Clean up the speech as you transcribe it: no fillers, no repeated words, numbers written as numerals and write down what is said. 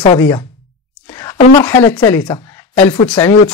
الاقتصادية. المرحلة الثالثة 1900.